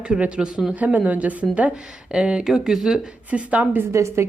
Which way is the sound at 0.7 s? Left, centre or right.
Right.